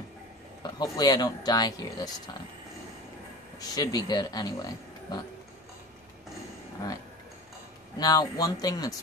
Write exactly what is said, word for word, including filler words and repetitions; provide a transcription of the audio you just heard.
But hopefully I don't die here this time. It should be good anyway, but... Alright. Now, one thing that's